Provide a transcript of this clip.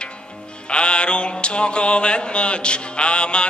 I don't talk all that much. I might.